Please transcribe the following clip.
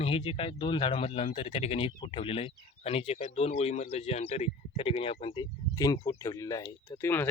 हे जे काय दोन झाडामधलं अंतर आहे त्या ठिकाणी 1 फूट ठेवलेलं आहे आणि जे काय दोन ओळीमधलं जे अंतर आहे त्या ठिकाणी आपण ते 3 फूट ठेवलेलं आहे. तर तुम्ही.